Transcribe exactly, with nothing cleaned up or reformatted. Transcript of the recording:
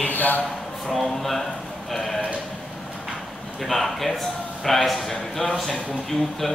Data from uh, the markets, prices and returns, and compute.